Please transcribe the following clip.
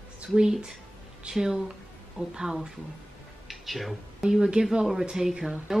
Sweet, chill, or powerful? Chill. Are you a giver or a taker? I